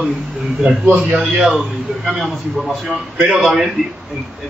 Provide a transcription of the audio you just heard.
Donde interactúan día a día, donde intercambian más información, pero también.